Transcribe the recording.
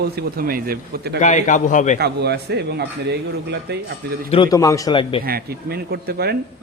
বলছি প্রথমেই যে প্রত্যেকটা গায়ে কাবু হবে, কাবু আছে, এবং আপনার এই গরুগুলাতেই আপনি যদি দ্রুত মাংস লাগবে, হ্যাঁ, ট্রিটমেন্ট করতে পারেন।